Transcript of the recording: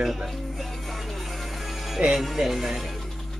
En.